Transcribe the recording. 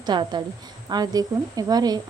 তাড়াতাড়ি। আর দেখুন, এবারে।